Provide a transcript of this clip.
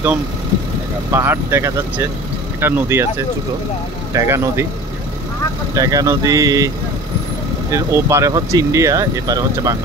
একদম পাহাড় দেখা যাচ্ছে, একটা নদী আছে ছোট, টেগা নদী। টেগা নদী ও পারে হচ্ছে ইন্ডিয়া, এপারে হচ্ছে বাংলাদেশ।